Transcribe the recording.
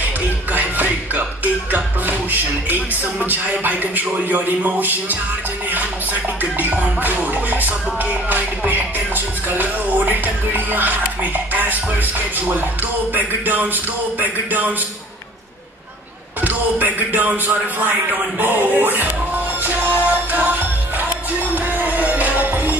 एक का है ब्रेकअप, एक का प्रमोशन, एक समझाए भाई control your emotion. चार जने हम, साडी गड्डी ऑन रोड, सबके माइंड पे है टेंशन का लोड। टंगड़ियां हाथ में as per schedule, दो पेग डाउन, दो पेग डाउन, दो पेग डाउन, सारे flight on board. सोचा था आज मेरा।